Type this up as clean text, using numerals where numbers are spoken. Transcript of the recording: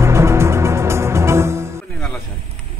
निघाला सर.